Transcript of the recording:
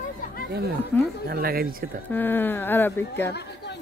কেমন গান লাগাই দিচ্ছে তো। হ্যাঁ, আরবিক গান।